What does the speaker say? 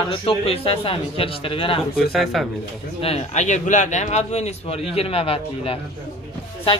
980 ming kelishtirib beramiz. 980 ming. Agar bularda ham отбойник bor, 20 vatlilar.